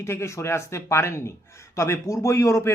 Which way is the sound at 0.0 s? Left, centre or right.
Left.